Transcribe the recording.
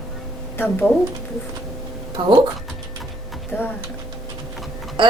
Там паук був. Паук? Так.